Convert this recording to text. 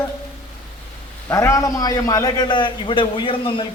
ധാരാളമായ മലകൾ ഇവിടെ ഉയർന്നു.